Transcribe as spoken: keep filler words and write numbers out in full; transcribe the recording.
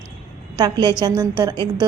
टाकल्याच्या नंतर एकदम.